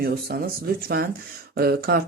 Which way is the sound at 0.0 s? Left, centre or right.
Right.